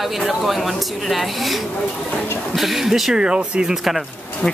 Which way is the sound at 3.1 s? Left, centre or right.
Centre.